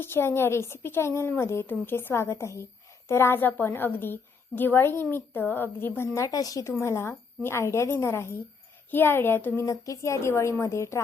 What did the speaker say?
Kitchen या recipe चॅनलमध्ये तुमचे स्वागत आहे. तर आज आपण अगदी दिवाळीनिमित्त अगदी भन्नाट अशी तुम्हाला मी आयडिया देणार आहे. ही आयडिया तुम्ही नक्कीच या दिवाळीमध्ये ट्राय.